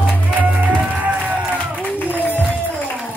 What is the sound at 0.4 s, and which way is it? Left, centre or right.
Music, right.